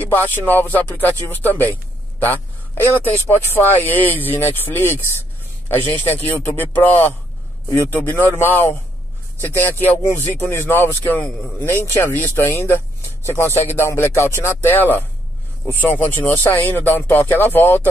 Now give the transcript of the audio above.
E baixe novos aplicativos também, tá? Aí ela tem Spotify, Waze, Netflix. A gente tem aqui YouTube Pro, o YouTube normal. Você tem aqui alguns ícones novos que eu nem tinha visto ainda. Você consegue dar um blackout na tela. O som continua saindo, dá um toque, ela volta.